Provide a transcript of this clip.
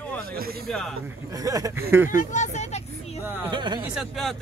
Как у тебя. Зеленоглазое такси. Да, 55.